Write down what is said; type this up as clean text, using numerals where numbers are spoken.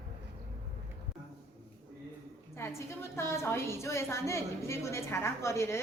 자, 지금부터 저희 2조에서는 임실군의 자랑거리를